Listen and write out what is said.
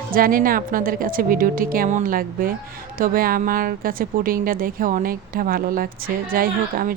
জানি না আপনাদের কাছে ভিডিওটি কেমন লাগবে, তবে আমার কাছে পুডিংটা দেখে অনেকটা ভালো লাগছে। যাই হোক, আমি।